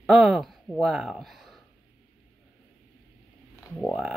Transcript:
Oh, wow. Wow.